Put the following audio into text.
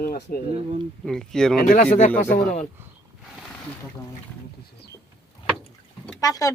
কি এর মধ্যে কি দিল? পাতর।